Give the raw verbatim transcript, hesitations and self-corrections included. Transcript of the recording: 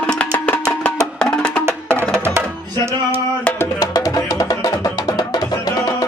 J'adore.